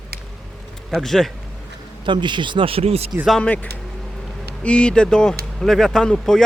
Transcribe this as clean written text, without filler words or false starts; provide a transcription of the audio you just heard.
Także tam gdzieś jest nasz ryński zamek. I idę do Lewiatanu po